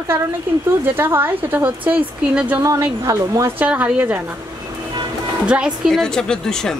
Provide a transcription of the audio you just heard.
কারণে কিন্তু যেটা হয় সেটা হচ্ছে স্কিনের জন্য অনেক ভালো, ময়েশ্চার হারিয়ে যায় না। ড্রাই স্কিনের এটা হচ্ছে আপনার 200 ml।